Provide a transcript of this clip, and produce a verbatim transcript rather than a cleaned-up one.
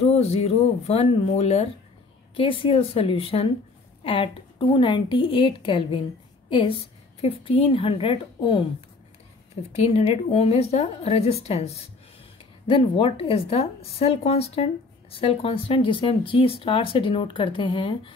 Zero one molar K C L solution at two ninety-eight Kelvin is fifteen hundred ohm. fifteen hundred ohm is the resistance. Then what is the cell constant? Cell constant जिसे हम G star से denote करते हैं।